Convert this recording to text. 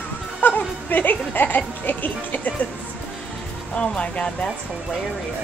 How big that cake is. Oh my God, that's hilarious.